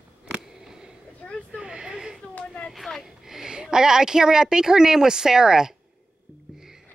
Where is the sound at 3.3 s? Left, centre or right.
Centre.